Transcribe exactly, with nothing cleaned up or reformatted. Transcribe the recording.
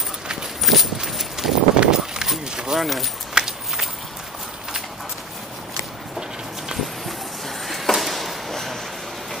He's running.